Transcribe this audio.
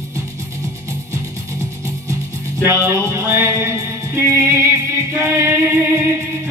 क्या उम्र की फिक्र।